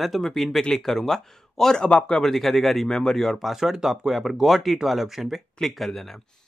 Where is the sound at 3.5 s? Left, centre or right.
Centre.